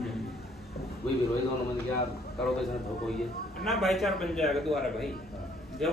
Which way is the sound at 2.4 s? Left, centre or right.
Centre.